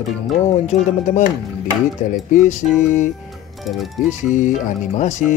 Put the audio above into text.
Sering muncul teman-teman di televisi, televisi animasi.